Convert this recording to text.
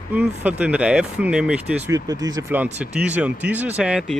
Von den Reifen, nämlich das wird bei dieser Pflanze diese und diese sein, die